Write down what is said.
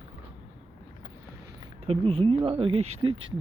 Tabii uzun yıllar geçtiği için.